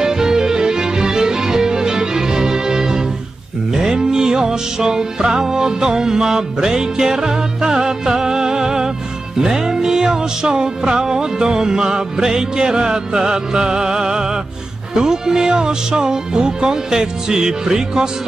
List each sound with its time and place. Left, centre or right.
0.0 s music: centre